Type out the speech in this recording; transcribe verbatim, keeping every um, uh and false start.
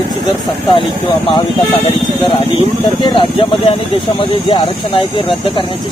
जर सत्ता आली किंवा महाविकास आघाडीची जर आली, तर ते राज्यामध्ये आणि देशामध्ये जे आरक्षण आहे ते रद्द करण्याची.